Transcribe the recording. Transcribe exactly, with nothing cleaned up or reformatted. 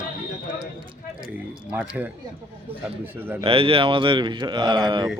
এই মাঠে ছাব্বিশে জানুয়ারি। এই যে আমাদের ভীষণ- তার আগে।